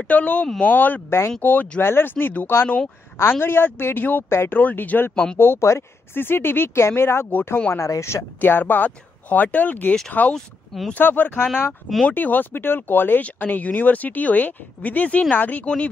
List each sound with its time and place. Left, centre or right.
0.1 s speech: left
4.3 s speech: left
4.6 s speech: left
5.6 s speech: left
6.1 s speech: left
7.7 s speech: left
8.4 s speech: left
10.3 s speech: centre
11.0 s speech: left
15.6 s speech: centre